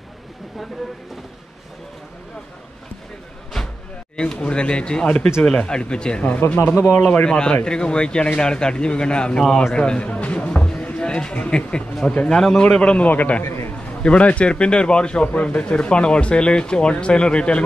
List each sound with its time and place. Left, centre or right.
4.2 s a man's voice: centre
6.6 s speech: left
7.0 s a man's voice: left
7.2 s a man's voice: centre
10.9 s a sound: left
11.4 s a man's voice: centre
12.9 s a man's voice: left
13.4 s a man's voice: left
14.0 s speech: left